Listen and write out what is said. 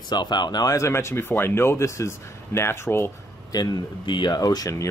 Itself out. Now, as I mentioned before, I know this is natural in the ocean.